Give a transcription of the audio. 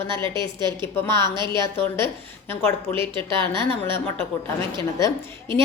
നല്ല ടേസ്റ്റ് ആയിരിക്കും. ഇപ്പോൾ മാങ്ങ ഇല്ലാത്തതുകൊണ്ട് ഞാൻ കുടപ്പുളി ഇട്ടിട്ടാണ് നമ്മൾ മുട്ടക്കൂട്ടാൻ വെക്കണത്. ഇനി.